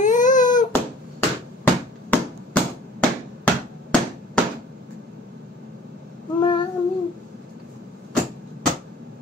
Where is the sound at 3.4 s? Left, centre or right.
Centre.